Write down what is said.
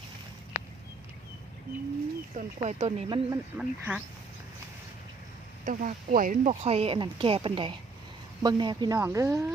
ต้นกล้วยต้นนี้มันหัก แต่ว่ากล้วยมันบ่ค่อยอันนั้นแก่ปานใด เบิ่งแหน่พี่น้องเอ้